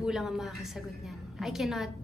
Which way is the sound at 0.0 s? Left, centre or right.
Centre.